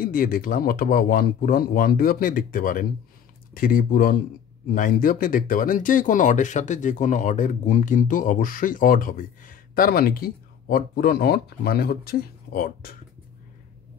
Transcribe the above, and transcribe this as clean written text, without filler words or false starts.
দিয়ে দেখলাম, অথবা 1 পূরণ 1 দিয়েও আপনি দেখতে পারেন, 3 পূরণ 9 দিয়েও আপনি দেখতে পারেন। যে কোনো অডের সাথে যে কোনো অডের গুণ কিন্তু অবশ্যই অড হবে। তার মানে কি, অড পূরণ অড মানে হচ্ছে অড।